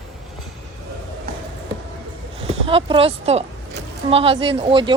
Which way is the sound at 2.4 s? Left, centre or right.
Right.